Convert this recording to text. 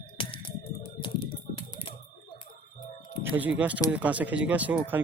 খেজুর গাছ তো কাঁচা খেজুর গাছ ওখানে।